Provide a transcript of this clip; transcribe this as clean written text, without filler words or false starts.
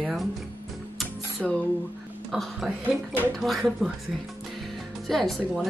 So, oh, I hate how I talk on vlogs. So yeah, I just like wanted